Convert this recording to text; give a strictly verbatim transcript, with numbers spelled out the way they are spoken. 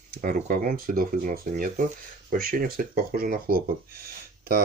рукавом, следов износа нету. По ощущению, кстати, похоже на хлопок. Так.